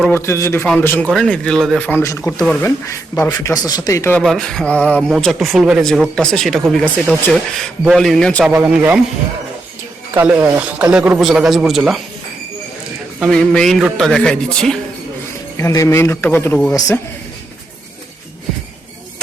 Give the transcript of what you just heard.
পরবর্তীতে যদি ফাউন্ডেশন করেন, এই দিয়ে ফাউন্ডেশন করতে পারবেন 12 ফিট রাস্তার সাথে। এটা আবার মৌচাক টু ফুলবাড়ি যে রোডটা আছে সেটা খুবই কাছে। এটা হচ্ছে বল ইউনিয়ন, চা বাগান গ্রাম, কালিয়াকৈর উপজেলা, গাজীপুর জেলা। আমি মেইন রোডটা দেখাই দিচ্ছি, এখান থেকে মেইন রোডটা কতটুকু কাছে।